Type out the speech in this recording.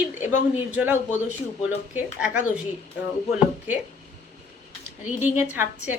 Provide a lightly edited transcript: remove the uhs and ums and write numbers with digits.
এবং নির্জলা উপদশী উপলক্ষে, একাদশী উপলক্ষে রিডিংয়ে ছাড়ছে।